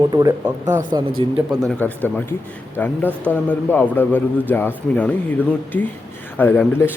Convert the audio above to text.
വോട്ടോടെ ഒന്നാം സ്ഥാനം ജിന്റപ്പൻ തന്നെ കരസ്ഥമാക്കി. രണ്ടാം സ്ഥാനം വരുമ്പോൾ അവിടെ വരുന്നത് ജാസ്മിനാണ്. 2 ലക്ഷം.